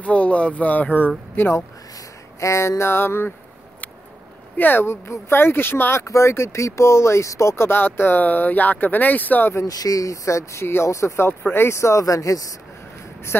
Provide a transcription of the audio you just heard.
Of her, you know, and yeah, very geschmack, very good people. They spoke about Yaakov and Esav, and she said she also felt for Esav and his.